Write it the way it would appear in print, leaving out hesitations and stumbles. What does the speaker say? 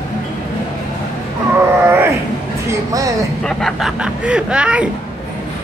ถีบแม่ง ไอ้